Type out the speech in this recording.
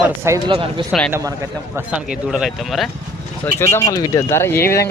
మరి సైజులో కనిపిస్తున్నాయండి మనకైతే ప్రస్తుతానికి ఈ దూడలు అయితే మరి. సో చూద్దాం మళ్ళీ వీటి ధర ఏ విధంగా.